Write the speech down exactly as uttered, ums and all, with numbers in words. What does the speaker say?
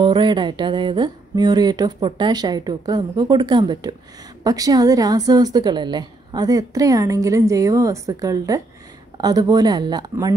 ക്ലോറൈഡായിട്ട്, അതായത് muriate of potash ആയിട്ടുമൊക്കെ നമുക്ക് കൊടുക്കാൻ പറ്റും. പക്ഷേ അത് രാസവസ്തുക്കളല്ലേ, അത് എത്രയാണെങ്കിലും ജൈവവസ്തുക്കളുടെ അതുപോലെ അല്ല. മണ്ണ്.